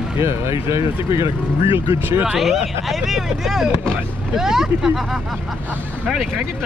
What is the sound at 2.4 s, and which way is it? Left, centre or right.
Speech, centre.